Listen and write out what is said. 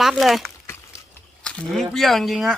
รับเลย เปรี้ยวจริงๆฮะ